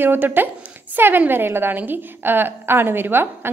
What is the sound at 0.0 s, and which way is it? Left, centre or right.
A woman's voice, right.